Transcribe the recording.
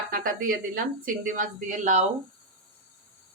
ঢাকনাটা দিয়ে দিলাম। চিংড়ি মাছ দিয়ে লাউ।